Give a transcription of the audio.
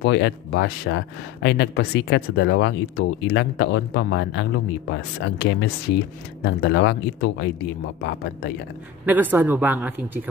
Poy at Basha ay nagpasikat sa dalawang ito ilang taon pa man ang lumipas. Ang chemistry ng dalawang ito ay di mapapantayan. Nagustuhan mo ba ang aking chika?